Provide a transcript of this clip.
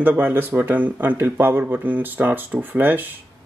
The wireless button until power button starts to flash.